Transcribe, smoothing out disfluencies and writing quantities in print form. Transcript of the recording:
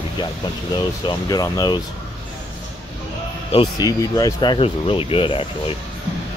We got a bunch of those, so I'm good on those. Those seaweed rice crackers are really good, actually.